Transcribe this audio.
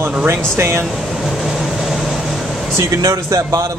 And a ring stand. So you can notice that bottom